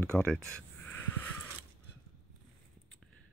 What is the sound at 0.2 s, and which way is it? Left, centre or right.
Speech, centre.